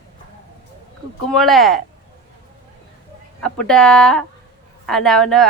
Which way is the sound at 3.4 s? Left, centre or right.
Centre.